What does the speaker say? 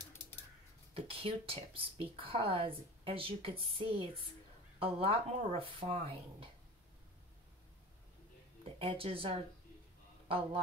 the Qtips because, as you could see, it's a lot more refined. The edges are a lot.